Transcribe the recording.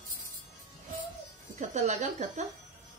कत्ता लगल कत्ता।